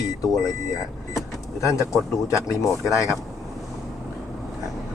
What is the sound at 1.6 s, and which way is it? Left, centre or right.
Speech, left.